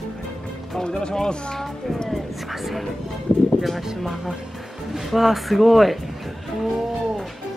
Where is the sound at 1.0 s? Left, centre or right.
Centre.